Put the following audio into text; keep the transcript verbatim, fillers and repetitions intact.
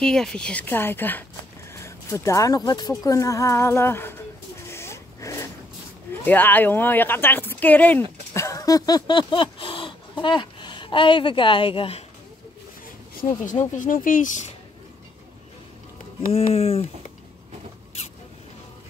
Hier eventjes kijken of we daar nog wat voor kunnen halen. Ja jongen, je gaat echt verkeerd in. Even kijken. Snoepie, snoepie, snoepies. Mm.